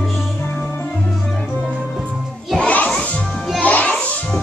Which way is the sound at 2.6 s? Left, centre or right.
Left.